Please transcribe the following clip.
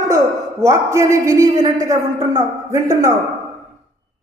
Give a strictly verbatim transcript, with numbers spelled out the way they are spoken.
వాక్యాన్ని విని వినట్టుగా వింటున్నావు వింటున్నావు.